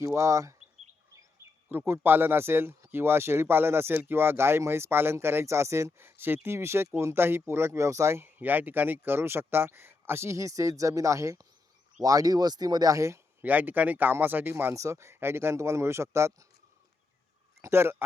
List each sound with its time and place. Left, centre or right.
0.0 s speech: right
1.7 s speech: right
8.4 s speech: right
13.4 s speech: right
14.7 s speech: right
17.6 s speech: right